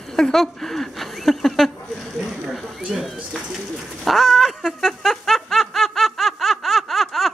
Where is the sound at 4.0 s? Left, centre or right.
Centre.